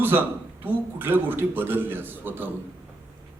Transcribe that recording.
तू सांग, तू कुठल्या गोष्टी बदलल्यास स्वतःहून?